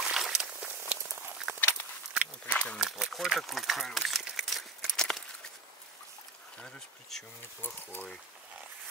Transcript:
Ну, причем неплохой такой хариус. Хариус причем неплохой.